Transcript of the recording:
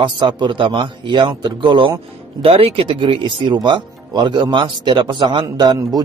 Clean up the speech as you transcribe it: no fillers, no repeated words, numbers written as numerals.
Fasa pertama yang tergolong dari kategori isi rumah, warga emas, tiada pasangan dan.